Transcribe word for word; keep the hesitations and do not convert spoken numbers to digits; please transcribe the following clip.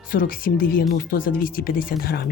сорок сім дев'яносто за двісті п'ятдесят грамів.